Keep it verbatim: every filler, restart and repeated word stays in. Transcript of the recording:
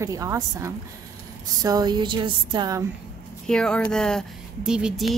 Pretty awesome. So you just, um, here are the D V D.